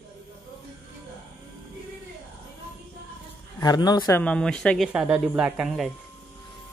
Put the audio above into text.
Arnold sama Musa guys ada di belakang guys.